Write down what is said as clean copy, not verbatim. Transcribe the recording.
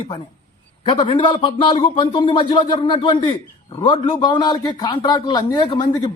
పని. గత 2014-19 మధ్యలో జరిగినటువంటి రోడ్లు భవనాలకి కాంట్రాక్టులు అనేక మందికి.